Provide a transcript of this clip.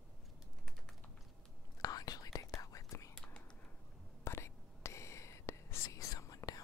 I'll actually take that with me. But I did see someone down.